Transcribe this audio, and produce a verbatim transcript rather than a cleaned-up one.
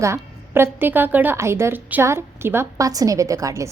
प्रत्येकाकडं either चार किंवा पाच नैवेद्य काढले.